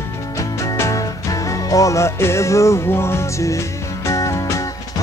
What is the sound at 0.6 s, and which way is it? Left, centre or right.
Music, left.